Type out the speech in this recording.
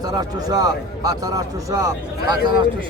5800, 5800, 5800।